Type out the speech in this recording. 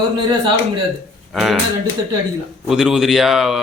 ஒரு நிறைய சாப்பிட முடியாது. ரெண்டு தட்டு அடிக்கலாம். உதிரி உதிரியாக.